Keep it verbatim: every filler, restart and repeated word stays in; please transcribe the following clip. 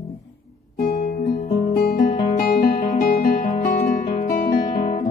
(no speech)